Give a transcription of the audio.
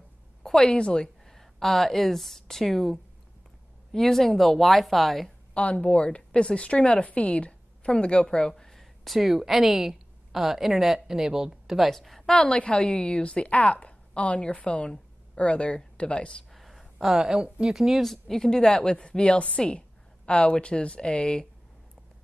Quite easily is to, using the Wi-Fi on board, basically stream out a feed from the GoPro to any internet-enabled device. Not unlike how you use the app on your phone or other device. And you can do that with VLC, which is a